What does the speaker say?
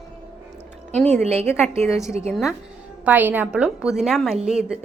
ഇനി ഇതിലേക്ക് കട്ട് ചെയ്ത് വെച്ചിരിക്കുന്ന പൈനാപ്പിളും പുതിന മല്ലി ഇത്.